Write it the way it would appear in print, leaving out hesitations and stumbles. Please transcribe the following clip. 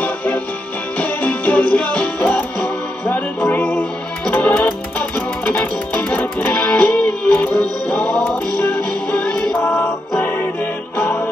Not a dream.